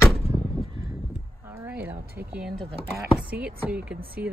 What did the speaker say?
All right, I'll take you into the back seat so you can see